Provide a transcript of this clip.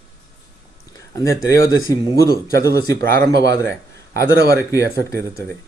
ಅಂದರೆ ತ್ರಯೋದಶಿ ಮುಗಿದು ಚತುರ್ದಶಿ ಪ್ರಾರಂಭವಾದರೆ ಅದರವರೆಗೂ ಎಫೆಕ್ಟ್ ಇರುತ್ತದೆ.